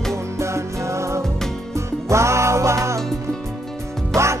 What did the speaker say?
Kondana wawa.